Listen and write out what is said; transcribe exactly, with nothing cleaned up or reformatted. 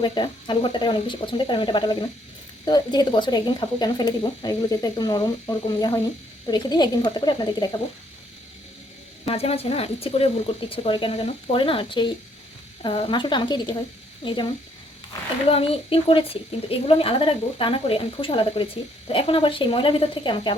একটা আলু ভর্তাটা অনেক বেশি পছন্দের, কারণ এটা বাটা লাগে না। তো যেহেতু বছরে একদিন খাবো, কেন ফেলে দিব? আর এগুলো যেহেতু একদম নরম, ওরকম ইয়া হয়নি, তো রেখে দিয়ে একদিন ভর্তা করে আপনাদেরকে দেখাবো। মাঝে মাঝে না ইচ্ছে করে ভুল করতে ইচ্ছে করে কেন যেন, পরে না সেই মাসুলটা আমাকেই দিতে হয়। এই যেমন এগুলো আমি পিল করেছি, কিন্তু এগুলো আমি আলাদা রাখবো তা না করে আমি খোসা আলাদা করেছি। তো এখন আবার সেই ময়লার ভিতর থেকে আমাকে।